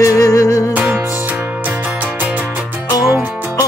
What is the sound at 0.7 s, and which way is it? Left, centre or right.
Music, right.